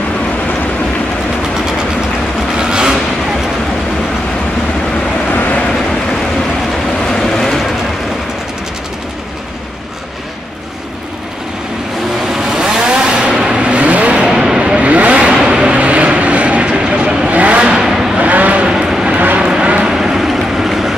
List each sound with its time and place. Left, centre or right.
2.5 s a sound: centre
5.3 s vehicle: left
7.2 s vehicle: centre
12.3 s vehicle: centre
13.6 s vehicle: right
14.3 s vehicle: centre
14.8 s vehicle: right
17.8 s vehicle: centre
18.1 s vehicle: right
18.7 s vehicle: centre
19.1 s vehicle: right
19.4 s vehicle: centre